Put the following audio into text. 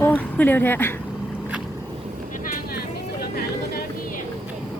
โอ้คือเร็วแท้ ทางพิสูจน์หลักฐานแล้วก็เจ้าหน้าที่